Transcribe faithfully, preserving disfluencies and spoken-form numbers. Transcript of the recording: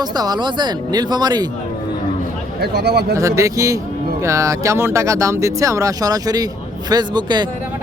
অবস্থা, ভালো আছেন? নীলফামারি। আচ্ছা, দেখি আহ, কেমন টাকা দাম দিচ্ছে, আমরা সরাসরি ফেসবুকে।